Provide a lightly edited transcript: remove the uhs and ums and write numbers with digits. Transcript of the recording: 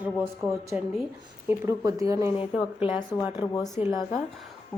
పోసుకోవచ్చండి. ఇప్పుడు కొద్దిగా నేనైతే ఒక గ్లాసు వాటర్ పోసి ఇలాగా.